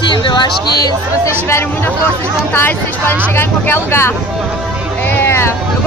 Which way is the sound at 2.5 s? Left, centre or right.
Left.